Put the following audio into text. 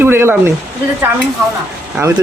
ঘুরে গেলাম নেই। তুমি তো চাউমিন খাও না। আমি তো।